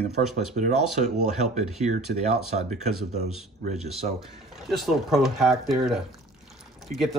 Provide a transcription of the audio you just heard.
In the first place, but it also will help adhere to the outside because of those ridges. So just a little pro hack there to get